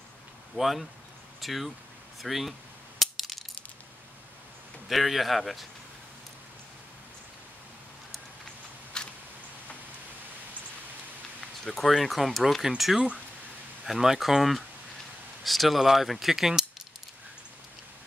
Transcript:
1, 2, 3. There you have it. So the Corian comb broke in two, and my comb still alive and kicking.